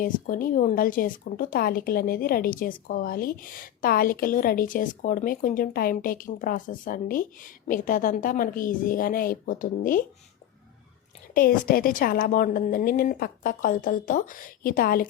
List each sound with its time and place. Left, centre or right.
0.0 s speech: left
11.7 s speech: left